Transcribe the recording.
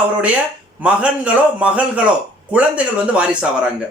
அவருடைய மகன்களோ மகள்களோ குழந்தைகள் வந்து வாரிசா வராங்க.